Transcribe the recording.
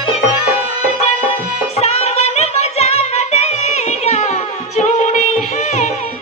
सावन मजा न देगा, चूड़ी है।